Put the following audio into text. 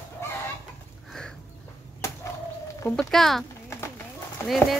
Kumpet ka. Ne, ne.